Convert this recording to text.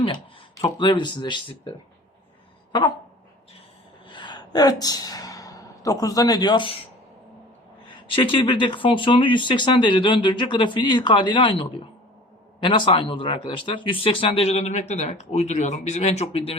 Ya. Toplayabilirsiniz eşitsizlikleri. Tamam. Evet. 9'da ne diyor? Şekil 1'deki fonksiyonu 180 derece döndürünce grafiği ilk haliyle aynı oluyor. E nasıl aynı olur arkadaşlar? 180 derece döndürmek ne demek? Uyduruyorum. Bizim en çok bildiğimiz